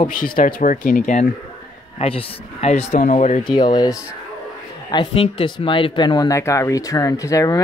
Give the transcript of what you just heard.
Hope she starts working again. I just don't know what her deal is. I think this might have been one that got returned, because I remember.